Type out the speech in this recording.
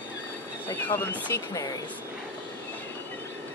They call them sea canaries.